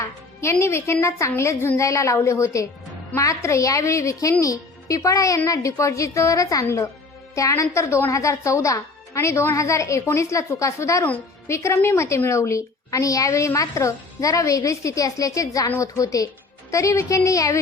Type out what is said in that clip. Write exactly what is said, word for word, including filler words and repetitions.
यांनी विखेंना चांगलेच झुंजायला लावले होते. मात्र यावेळी विखेंनी पिपाडा यांना डिपॉझिटवरच आणलं. त्यानंतर दोन हजार चौदा आणि दोन हजार एकोणीसला चुका सुधारून विक्रमी मते मिळवली आणि यावेळी मात्र जरा वेगळी स्थिती असल्याचे जाणवत होते. तरी विखेंनी यावेळी.